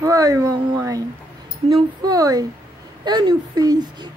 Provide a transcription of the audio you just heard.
Foi, mamãe? Não foi? Eu não fiz.